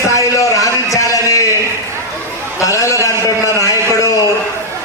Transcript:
స్థాయిలో రాణించాలని కలలు కంటున్న నాయకుడు.